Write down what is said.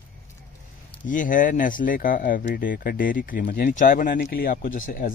ये है नेस्ले का एवरीडे का डेयरी क्रीमर, यानी चाय बनाने के लिए आपको जैसे एज।